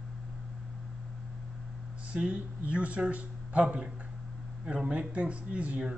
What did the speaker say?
C users public. It'll make things easier.